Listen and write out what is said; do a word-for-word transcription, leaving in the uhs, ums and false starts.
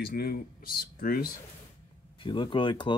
These new screws, if you look really close.